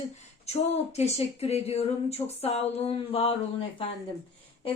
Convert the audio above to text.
Çok teşekkür ediyorum. Çok sağ olun, var olun efendim.